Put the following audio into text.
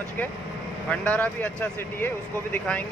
पहुँच गए। भंडारा भी अच्छा सिटी है, उसको भी दिखाएंगे।